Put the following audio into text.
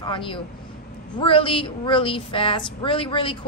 On you really, really fast, really, really quick.